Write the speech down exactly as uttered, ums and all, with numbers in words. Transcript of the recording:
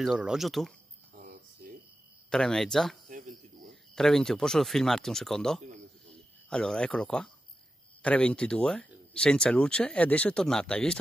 L'orologio tu? Uh, sì. Tre e mezza? tre e ventidue. tre e ventidue, posso filmarti un secondo? Filmami un secondo. Allora, eccolo qua. tre e ventidue, senza luce, e adesso è tornata, hai visto?